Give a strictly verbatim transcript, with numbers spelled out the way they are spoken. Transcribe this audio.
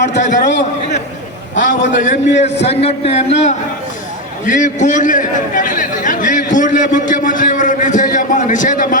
ಮಾಡ್ತಾ ಇದ್ದಾರೋ ಆ ಒಂದು M E S ಸಂಘಟನೆಯನ್ನ ಈ ಕೂಡಲೇ ಈ ಕೂಡಲೇ ಮುಖ್ಯಮಂತ್ರಿಯವರು ನಿಷೇಧ ನಿಷೇಧ.